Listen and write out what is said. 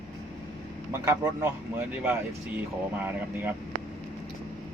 บังคับรถเนาะเหมือนที่ว่า FC ขอมานะครับนี่ครับ